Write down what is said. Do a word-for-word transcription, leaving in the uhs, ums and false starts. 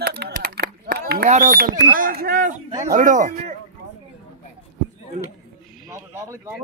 అల్లుడు.